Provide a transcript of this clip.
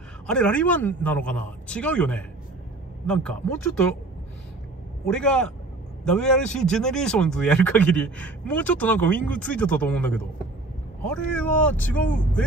あれラリー1なのかな？違うよね。なんか、もうちょっと、俺が WRC ジェネレーションズやる限り、もうちょっとなんかウィングついてたと思うんだけど。あれは違う。え？